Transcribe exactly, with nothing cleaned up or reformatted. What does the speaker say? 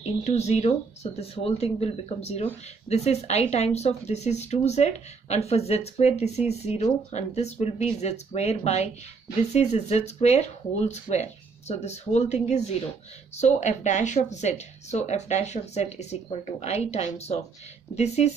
into zero. So this whole thing will become zero. This is I times of this is two z, and for z square this is zero, and this will be z square by this is z square whole square. So this whole thing is zero. So f dash of z, so f dash of z is equal to I times of this is